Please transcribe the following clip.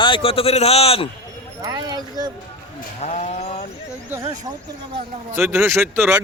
ভাই, কত করে ধান? 1470।